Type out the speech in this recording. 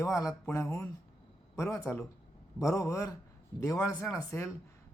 केव्हा आलात पुण्याहून? परवाच आलो. बरोबर. देवाळसण असेल.